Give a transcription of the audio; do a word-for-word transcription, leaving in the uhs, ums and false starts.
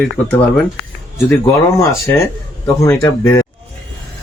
করতে পারবেন। যদি গরম আসে তখন এটা বেড়ে।